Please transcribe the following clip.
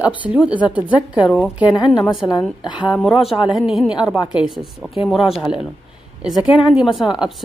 Absolute إذا بتتذكروا كان عندنا مثلا مراجعه لهن أربع cases، okay، مراجعه لهم. إذا كان عندي مثلا.